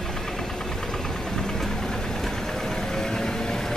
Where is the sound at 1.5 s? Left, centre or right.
Centre.